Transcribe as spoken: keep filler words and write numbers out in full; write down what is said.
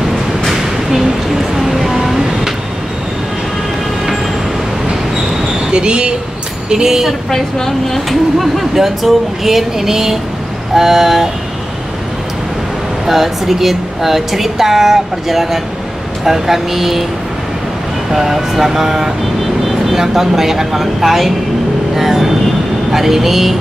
Thank you, sayang. Jadi ini, ini surprise banget. Donsu, mungkin ini uh, uh, sedikit uh, cerita perjalanan uh, kami uh, selama enam tahun merayakan Valentine, dan hari ini.